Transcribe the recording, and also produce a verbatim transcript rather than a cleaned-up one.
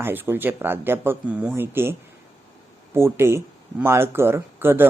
हायस्कूलचे प्राध्यापक मोहिते, पोटे, माळकर, कदम.